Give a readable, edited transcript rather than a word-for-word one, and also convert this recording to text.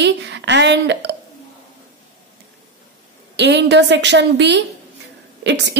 And A intersection B, its